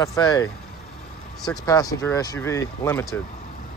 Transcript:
Fe, 6-passenger SUV Limited.